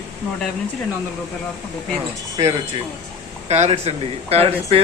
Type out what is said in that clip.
150 నుంచి 200 రూపాయల వరకు ఉంటాయి పేరు. పేరు వచ్చి ప్యారెట్స్ అండి. ప్యారెట్స్.